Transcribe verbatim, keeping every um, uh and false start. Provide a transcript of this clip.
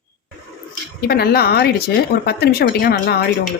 இப்போ நல்லா ஆறிடுச்சு. ஒரு பத்து நிமிஷம் விட்டிங்கன்னா நல்லா ஆறிடும் உங்களுக்கு.